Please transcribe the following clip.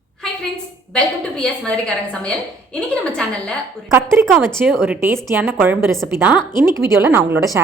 Hi friends, welcome to Priya's மதுரைக்காரங்க சமையல். இன்னைக்கு நம்ம சேனல்ல ஒரு கத்திரிக்காய் வச்சு ஒரு டேஸ்டியான குழம்பு ரெசிபி தான் இன்னைக்கு வீடியோவில் நான் உங்களோட ஷேர்.